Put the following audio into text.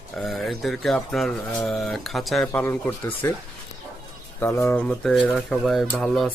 এদেরকে আপনার খাঁচায় পালন করতেছে। তাহলে মতে এরা সবাই ভালো আছে।